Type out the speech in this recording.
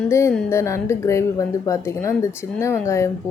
இந்த நண்டு கிரேவி வந்து பார்த்திங்கன்னா இந்த சின்ன வெங்காயம்.